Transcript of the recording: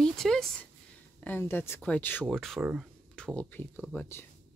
Meters, and that's quite short for tall people, but.